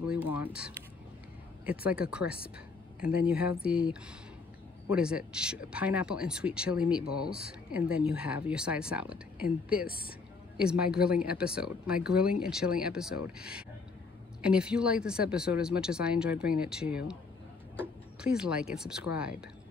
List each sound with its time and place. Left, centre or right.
0.3 s speech: centre
3.0 s speech: left
3.3 s speech: centre
4.9 s speech: centre
9.8 s speech: left
10.6 s speech: centre
18.2 s speech: centre